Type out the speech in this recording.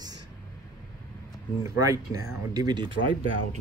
Right now, DVD drive out.